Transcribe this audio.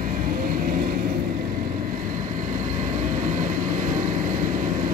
(no speech)